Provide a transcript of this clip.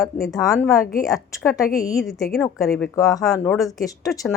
ನಿಧಾನವಾಗಿ ಅಚ್ಚುಕಟ್ಟಾಗಿ ಈ ರೀತಿಯಾಗಿ ನಾವು ಕರಿಬೇಕು. ಆಹಾ, ನೋಡೋದಕ್ಕೆ ಎಷ್ಟು ಚೆನ್ನಾಗಿ.